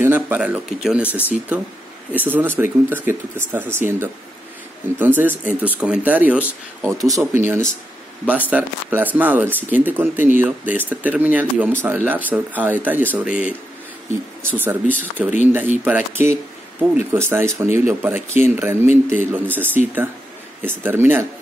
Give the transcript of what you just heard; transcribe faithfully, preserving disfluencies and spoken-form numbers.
Para lo que yo necesito? Esas son las preguntas que tú te estás haciendo. Entonces, en tus comentarios o tus opiniones va a estar plasmado el siguiente contenido de esta terminal y vamos a hablar sobre, a detalle sobre él y sus servicios que brinda y para qué público está disponible o para quién realmente lo necesita este terminal.